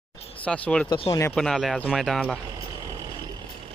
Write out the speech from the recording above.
सासवडचा सोन्या पण आलाय आज मैदानाला.